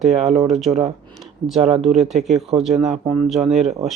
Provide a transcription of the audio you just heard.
আলোর জোড়া। যারা দূরে থেকে খোঁজেন আপনজনের।